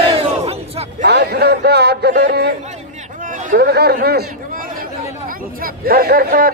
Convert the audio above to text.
आज दिनांक 8 जानेवारी 2020 सरकारच्या.